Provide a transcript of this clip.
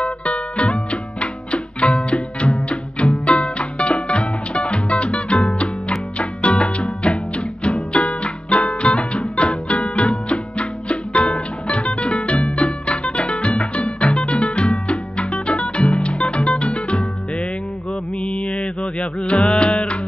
Tengo miedo de hablar.